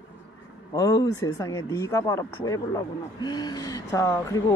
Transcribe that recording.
어우, 세상에, 네가 바로 푸에블라구나. 자, 그리고.